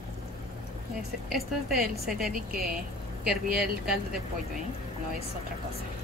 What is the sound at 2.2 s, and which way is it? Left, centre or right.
Speech, right.